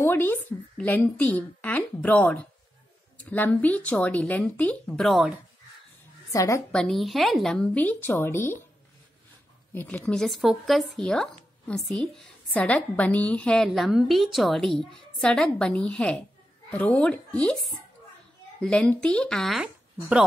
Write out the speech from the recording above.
Road is lengthy and broad. लंबी चौड़ी, lengthy, broad. सड़क बनी है लंबी चौड़ी। Wait, let me just focus here. See, सड़क बनी है लंबी चौड़ी। सड़क बनी है। Road is lengthy and broad.